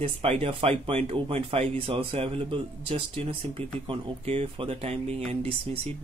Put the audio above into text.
The Spyder 5.0.5 is also available. Just simply click on OK for the time being and dismiss it.